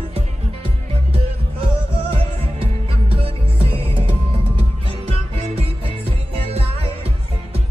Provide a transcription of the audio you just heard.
Under the covers, I couldn't see. And I can read between your lines.